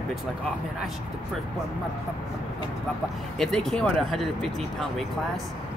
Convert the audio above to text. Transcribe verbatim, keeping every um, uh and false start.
Bitch like, oh man, I should be the first one. If they came out at a hundred fifteen pound weight class,